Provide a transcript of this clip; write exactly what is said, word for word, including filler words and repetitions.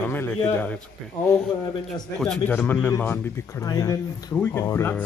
में लेके जा सकते हैं। कुछ जर्मन मेहमान भी, भी खड़े हैं और।